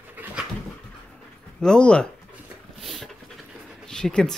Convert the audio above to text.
Lola. She can